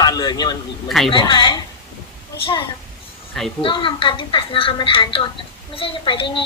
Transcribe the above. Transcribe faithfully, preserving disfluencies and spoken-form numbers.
พานเลยเงี้ยมัน ใครบอก ไม่ใช่ครับ ใครพูด ต้องทำการวิปัสสนากรรมฐานก่อน ไม่ใช่จะไปได้